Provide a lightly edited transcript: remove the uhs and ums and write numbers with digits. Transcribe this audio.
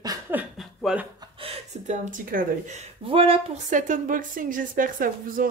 Voilà, c'était un petit clin d'œil. Voilà pour cet unboxing, j'espère que ça vous aura